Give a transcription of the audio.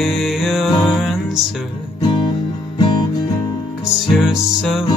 Your answer, 'cause you're so.